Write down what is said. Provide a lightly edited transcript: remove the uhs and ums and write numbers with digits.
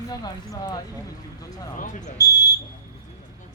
중요한 거 아니지만 이기면 기분 좋잖아.